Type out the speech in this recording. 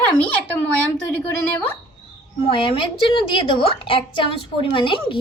আমি একটা ময়াম তৈরি করে নেব। ময়ামের জন্য দিয়ে দেবো 1 চামচ পরিমাণে ঘি।